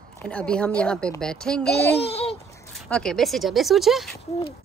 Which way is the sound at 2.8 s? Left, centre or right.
Centre.